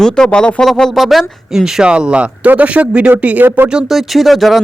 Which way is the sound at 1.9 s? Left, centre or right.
Right.